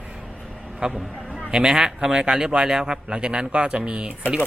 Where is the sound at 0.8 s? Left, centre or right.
Right.